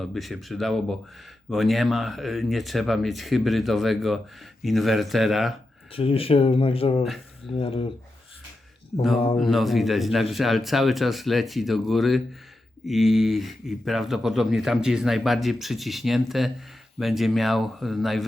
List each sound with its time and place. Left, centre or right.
0.0 s speech: centre
5.9 s speech: left
9.4 s speech: centre